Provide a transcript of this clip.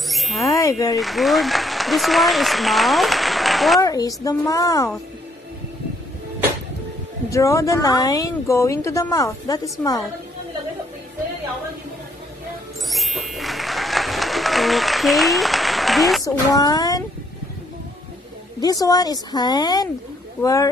Hi, very good. This one is mouth. Where is the mouth? Draw the line going to the mouth. That is mouth. Okay. This one is hand. Where